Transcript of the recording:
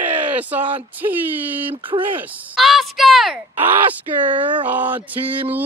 Chris on Team Chris. Oscar! Oscar on Team.